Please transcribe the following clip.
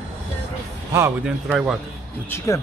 Ha, we didn't try what? The chicken.